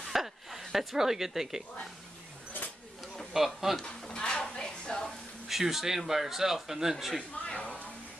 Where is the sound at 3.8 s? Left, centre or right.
Left.